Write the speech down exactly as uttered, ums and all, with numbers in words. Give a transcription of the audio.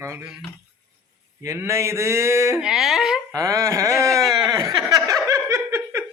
என்ன இது? ஆ? ஆஹா.